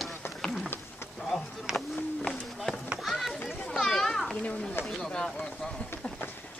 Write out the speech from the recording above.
You know, when you think about.